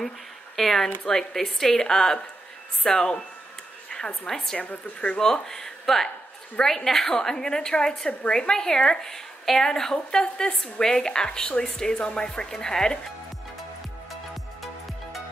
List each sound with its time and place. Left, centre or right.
0.6 s a woman's voice: centre
3.9 s a sound: centre
4.3 s a woman's voice: centre
4.6 s a woman's voice: left
5.2 s a woman's voice: centre